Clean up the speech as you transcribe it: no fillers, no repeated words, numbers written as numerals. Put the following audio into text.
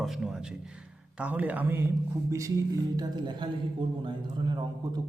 প্রশ্ন আছে। তাহলে আমি খুব বেশি এটাতে লেখালেখি করব না, এই ধরনের অঙ্ক তো।